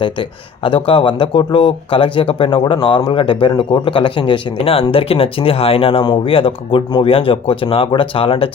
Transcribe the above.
అయితే అదొక 100 కోట్లు కలెక్ట్ చేయకపోయినా కూడా నార్మల్గా 72 కోట్లు కలెక్షన్ చేసింది. అయినా అందరికీ నచ్చింది హాయ్ నాన్న మూవీ. అదొక గుడ్ మూవీ అని చెప్పుకోవచ్చు. నాకు కూడా చాలా అంటే.